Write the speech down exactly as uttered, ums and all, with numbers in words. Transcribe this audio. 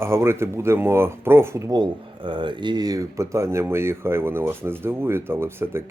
А говорити будемо про футбол. Е, І питання мої, хай вони вас не здивують, але все-таки.